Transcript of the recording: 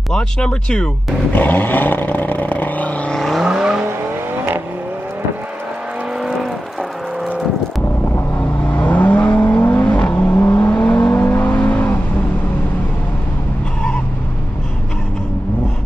Launch number 2.